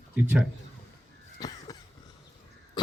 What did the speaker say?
इच्छा आहे.